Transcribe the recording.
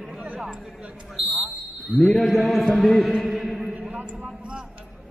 नीरज और संदीप।